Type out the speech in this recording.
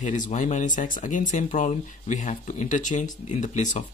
Here is y minus x. Again same problem, we have to interchange. In the place of